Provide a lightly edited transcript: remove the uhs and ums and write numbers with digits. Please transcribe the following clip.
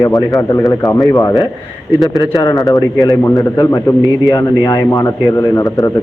வழிகாட்டல்களுக்கு அமைவாக இந்த பிரச்சார நடவடிக்கைகளை முன்னெடுத்தல் மற்றும் நீதியான நியாயமான தேர்தலை நடத்துறதுக்கு.